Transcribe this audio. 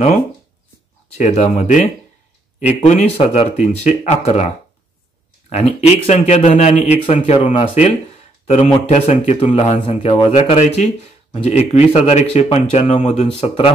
छेदामध्ये 19,311. आणि एक संख्या धन आणि एक संख्या ऋण असेल तर मोठ्या संख्येतून लहान संख्या वजा करायची, म्हणजे 21,195 मधून 17.